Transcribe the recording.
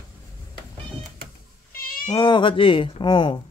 가지.